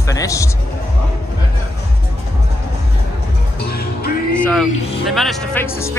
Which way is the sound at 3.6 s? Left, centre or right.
Left.